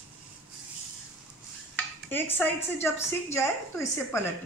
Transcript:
एक साइड से जब सिक जाए तो इसे पलट।